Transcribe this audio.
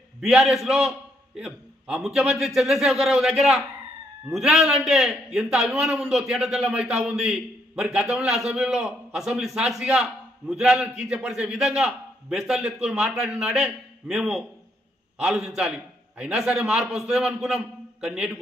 బీఆర్ఎస్లో ఆ ముఖ్యమంత్రి చంద్రశేఖరరావు దగ్గర ముదిరాజులు అంటే ఎంత అభిమానం ఉందో తేటతెల్లమైతా ఉంది. మరి గతంలో అసెంబ్లీ సాక్షిగా ముదిరాలను కించపరిచే విధంగా బెస్తలు ఎత్తుకొని మాట్లాడినాడే మేము ఆలోచించాలి. అయినా సరే మార్పు వస్తుందేమనుకున్నాం, కానీ నేటి.